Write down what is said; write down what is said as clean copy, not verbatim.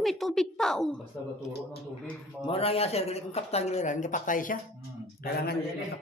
May tubig pa oh. Basta baturo ng tubig. Mao na nga sir, kung kaptan nila, patay siya. Kailangan.